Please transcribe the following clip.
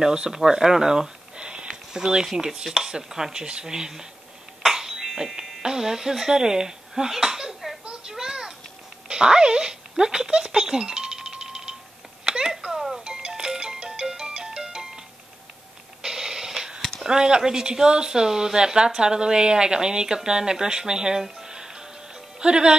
No support. I don't know. I really think it's just subconscious for him. Like, oh, that feels better. It's the purple drum. Hi. Look at this button. Circle. But I got ready to go, so that's out of the way. I got my makeup done. I brushed my hair, put it back.